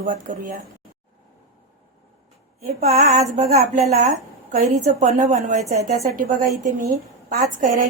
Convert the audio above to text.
सुरुवात करूया. हे पहा, आज बघा आपल्याला कैरीचं पन्ह बनवायचं आहे. त्यासाठी बघा इथे मी 5 कैऱ्या.